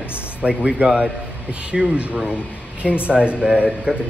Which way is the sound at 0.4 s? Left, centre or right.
Right.